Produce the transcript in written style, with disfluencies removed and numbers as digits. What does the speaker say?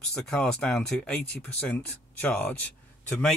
The car's down to 80% charge to make